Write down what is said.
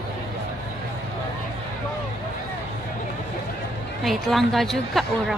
Eh, terlanggar juga orang.